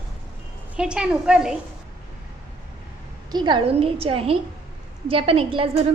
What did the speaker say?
हे छान उकळले की गाळून घ्यायचे आहे. जे आपण एक ग्लास भरून.